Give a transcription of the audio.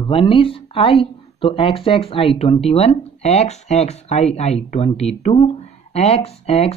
1 is I. तो XXI 21, XXII 22, XXIII।